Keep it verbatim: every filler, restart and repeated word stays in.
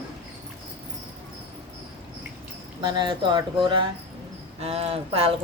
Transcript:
మన తోటకూర, పాలకూర.